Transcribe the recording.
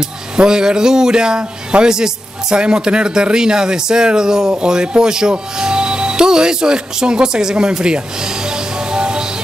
O de verdura, a veces sabemos tener terrinas de cerdo o de pollo. Todo eso son cosas que se comen frías.